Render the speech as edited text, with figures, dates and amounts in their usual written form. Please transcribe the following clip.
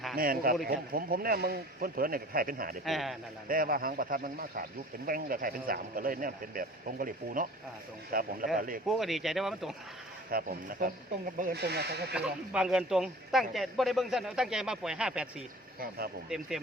แม่นครับ ผมแนมมึงเพิ่นๆเนี่ยก็คล้ายเป็น 5 เด้อปู่ นั่นล่ะ แต่ว่าหางประทัดมันมาขาดอยู่เป็นแหว่งก็คล้ายเป็น 3 ก็เลยแนมเป็นแบบตรงกับเลขปู่เนาะ ตรง ครับผม แล้วก็เลข ปู่ก็ดีใจได้ว่ามันตรง ครับผมนะครับ ตรงกับบังเอิญตรงกับครับปู่ บังเอิญตรง ตั้งใจบ่ได้เบิ่งซั่น ตั้งใจมาปล่อย 584 ครับ ครับผม เต็มๆ